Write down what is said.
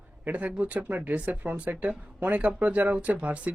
এটা থাকবে হচ্ছে আপনার ড্রেসের ফ্রন্ট সাইডটা। অনেক আপনারা যারা হচ্ছে ভার্সি।